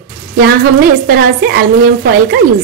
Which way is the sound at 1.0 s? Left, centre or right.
Right.